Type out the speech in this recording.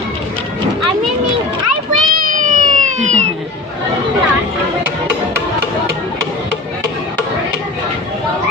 I'm winning. I win!